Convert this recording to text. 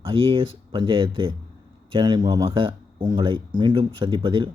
IAS panchayat சேனலின் மூலமாக உங்களை மீண்டும் சந்திப்பதில்.